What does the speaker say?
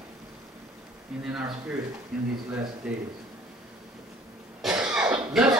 and in our spirit in these last days. Let's